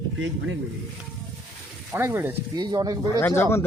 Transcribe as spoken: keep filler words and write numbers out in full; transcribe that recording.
পেঁয়াজ অনেক বেড়ে গেছে। অনেক বেড়েছে, পেঁয়াজ অনেক বেড়েছে। যখন।